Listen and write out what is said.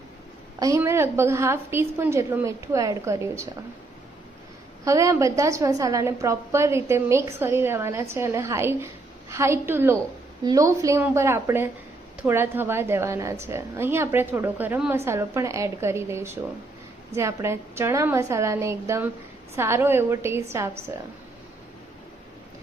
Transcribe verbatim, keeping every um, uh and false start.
અહીં મેં લગભગ હાફ ટીસ્પૂન જેટલું મીઠું એડ કર્યું છે. હવે આ બધા જ મસાલાને પ્રોપર રીતે મિક્સ કરી લેવાના છે અને high high to low low flame ઉપર આપણે થોડા થવા દેવાના છે. અહીં આપણે થોડો ગરમ મસાલો પણ એડ કરી દઈશું, જે આપણે ચણા મસાલાને એકદમ સારો એવો ટેસ્ટ આપશે.